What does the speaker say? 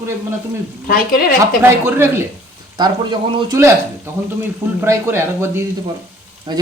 করে মানে তুমি ফ্রাই করে রাখতে পারো। হাফ ফ্রাই করে রাখলে, তারপরে যখন ও চলে আসবে তখন তুমি ফুল ফ্রাই করে আরেকবার দিয়ে দিতে পারো।